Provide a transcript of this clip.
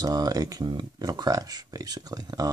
It'll crash basically.